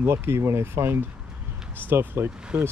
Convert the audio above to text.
Lucky when I find stuff like this.